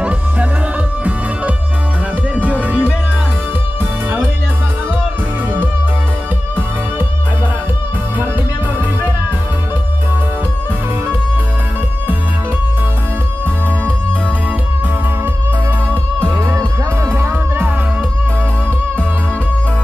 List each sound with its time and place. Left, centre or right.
2.3 s music: right
17.1 s music: right